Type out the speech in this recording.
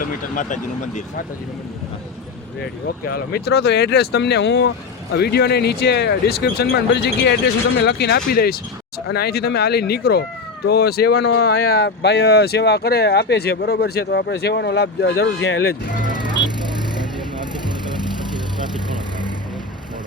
Kilometre માતાજીનું મંદિર. માતાજીનું મંદિર. રેડી, ઓકે, હાલો મિત્રો, તો એડ્રેસ તમને હું વિડીયોની નીચે ડિસ્ક્રિપ્શનમાં બધી જગ્યાએ એડ્રેસ હું તમને લખીને આપી દઈશ. અને અહીંથી તમે હાલી નીકળો તો સેવાનો અહીંયા ભાઈ સેવા કરે આપે છે, બરોબર છે? તો આપણે સેવાનો લાભ જરૂરથી અહીંયા લેજો. અડધી પોણી કલાક પછી ટ્રાફિક ઘણો થાય.